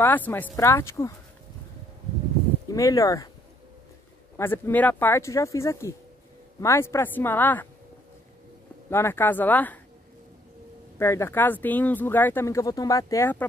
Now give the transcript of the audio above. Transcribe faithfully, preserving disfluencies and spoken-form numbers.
Fácil, mais prático e melhor. Mas a primeira parte eu já fiz aqui. Mais pra cima lá, lá na casa lá, perto da casa, tem uns lugares também que eu vou tombar terra pra